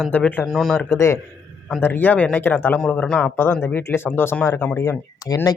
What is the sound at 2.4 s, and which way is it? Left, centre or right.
Speech, left.